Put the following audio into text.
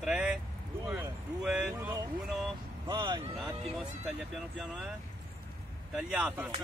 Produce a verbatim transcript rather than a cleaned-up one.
tre, due, due, uno, vai! Un attimo, si taglia piano piano, eh. Tagliato.